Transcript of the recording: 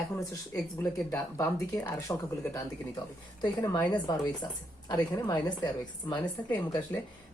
এখন হচ্ছে এক্স গুলোকে বাম দিকে আর সংখ্যাগুলোকে ডান দিকে নিতে হবে। তো এখানে -12 এক্স আছে আর এখানে -13 এক্স আছে। মাইনাস থাকলে এমুক আসলে।